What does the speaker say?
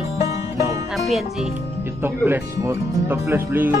No. PNG. Yu tok ples, mo tok ples blo yu.